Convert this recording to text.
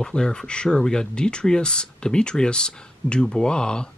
Flair for sure. We got Demetrius Dubois.